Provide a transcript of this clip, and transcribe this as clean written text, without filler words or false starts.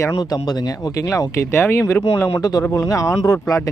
250ங்க. ஓகேங்களா? ஓகே, தேவையும் விருப்பம் உள்ளவங்க மட்டும் தொடர்பு கொள்ளுங்க. On road plot.